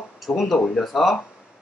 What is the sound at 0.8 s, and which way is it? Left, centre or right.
Speech, centre.